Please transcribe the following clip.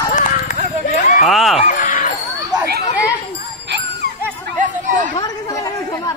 हाँ।